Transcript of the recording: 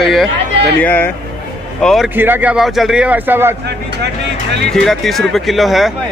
ये धनिया है। और खीरा क्या भाव चल रही है भाई साहब आज? खीरा 30 रुपए किलो है।